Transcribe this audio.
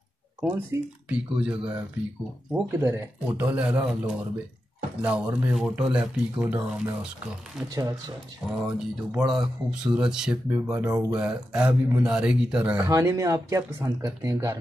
कौन सी? पीको जगह है, पीको। वो किधर है? होटल है ना लाहौर में, लाहौर में होटल है, पीको नाम है उसका। अच्छा। हाँ जी, तो बड़ा खूबसूरत शेप में बना हुआ है, भी मुनारे की तरह है। खाने में आप क्या पसंद करते हैं घर?